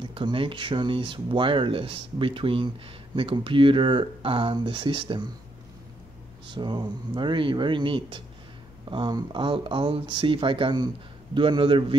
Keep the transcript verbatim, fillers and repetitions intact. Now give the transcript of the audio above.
The connection is wireless between the computer and the system. So very, very neat. Um, I'll, I'll see if I can do another video.